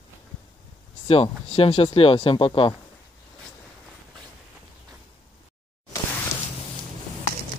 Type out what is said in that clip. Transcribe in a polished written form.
Все, всем счастливо, всем пока.